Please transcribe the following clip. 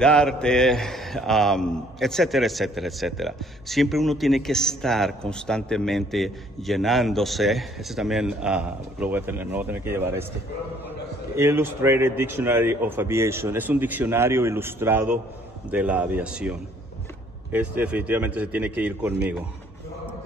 Cuidarte, etcétera, etcétera, etcétera. Siempre uno tiene que estar constantemente llenándose. Ese también lo voy a tener, no voy a tener que llevar este. Illustrated Dictionary of Aviation. Es un diccionario ilustrado de la aviación. Este definitivamente se tiene que ir conmigo.